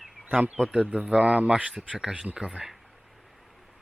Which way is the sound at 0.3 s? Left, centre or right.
Right.